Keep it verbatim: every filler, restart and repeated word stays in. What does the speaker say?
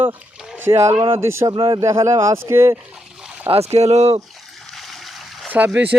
সেই হাল বানানোর দৃশ্য আপনাদের দেখালাম। আজকে আজকে হলো ছাব্বিশে।